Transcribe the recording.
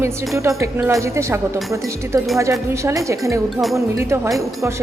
Institute of টেকনোলজিতে স্বাগতম। প্রতিষ্ঠিত 2002 সালে, যেখানে উদ্ভাবন মিলিত হয় উৎকর্ষের।